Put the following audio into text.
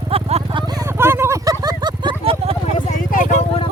Paano kaya? Ikaw unang.